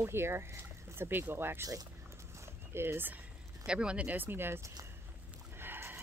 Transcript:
Here, it's a big goal actually, is everyone that knows me knows.